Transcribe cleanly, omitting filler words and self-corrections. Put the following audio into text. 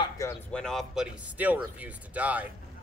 Shotguns went off, but he still refused to die.